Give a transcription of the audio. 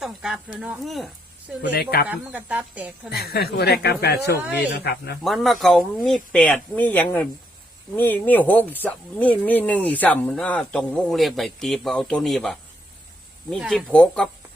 ต้องกลับแล้วเนาะ ซื้อเลขบ่กลับมันก็ตับแตกเท่านั้น ผู้ได้กลับก็โชคดีเนาะครับเนาะ มันมาเขามีแปดมีอย่างนั้นมีหกมีหนึ่งอีกซ้ำนะต้องวงเล็บไปตีไปเอาตัวนี้ป่ะมี16กับ